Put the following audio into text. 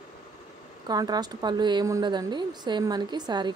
Contrast పళ్ళు ఏముండదండి, same మనకి శారీ.